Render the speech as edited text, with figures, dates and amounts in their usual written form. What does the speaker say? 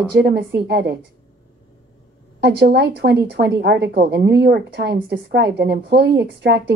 Legitimacy edit. A July 2020 article in New York Times described an employee extracting